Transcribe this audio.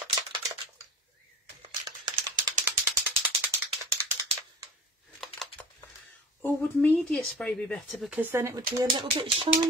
Or would media spray be better, because then it would be a little bit shinier?